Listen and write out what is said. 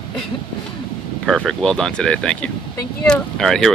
Perfect. Well done today. Thank you. Thank you. All right, here.